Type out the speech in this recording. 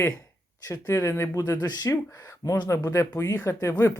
3-4 не буде дощів, можна буде поїхати.